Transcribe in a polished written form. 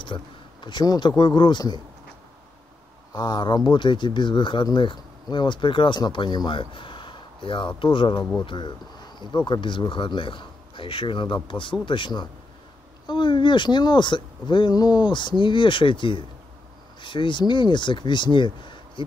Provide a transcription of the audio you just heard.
Почему такой грустный? А, работаете без выходных. Ну, я вас прекрасно понимаю. Я тоже работаю, не только без выходных, а еще иногда посуточно. А вы нос не вешайте. Все изменится к весне. И